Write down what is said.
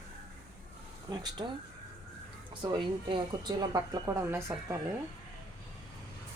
Next so ఇంటి కుర్చీలో బట్టలు కూడా ఉన్నాయి, సర్దాలి.